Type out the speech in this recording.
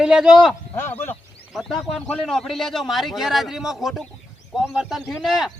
લેજો. હા, બોલો. બધા કોણ ખોલીને હોભળી લેજો. મારી ગેરહાજરીમાં ખોટું કોમ વર્તન થયું ને.